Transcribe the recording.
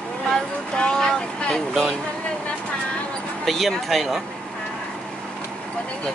ไปอุดร ไปอุดร ไปเยี่ยมใครเหรอ?